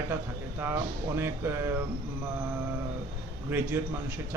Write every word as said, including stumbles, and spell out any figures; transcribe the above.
থাকে, তা অনেক গ্র্যাজুয়েট মানুষের।